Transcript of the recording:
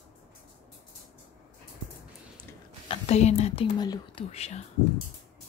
Antayin nating maluto siya.